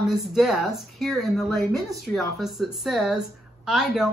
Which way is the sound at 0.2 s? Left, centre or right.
Centre.